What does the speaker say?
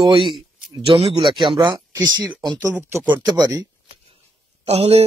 ওই জমিগুলাকে আমরা কৃষির অন্তর্ভুক্ত করতে পারি, তাহলে।